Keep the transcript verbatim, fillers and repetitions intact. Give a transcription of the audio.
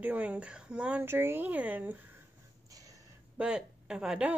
Doing laundry, and but if I don't,